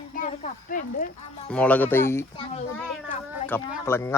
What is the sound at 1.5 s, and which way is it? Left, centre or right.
Speech, centre.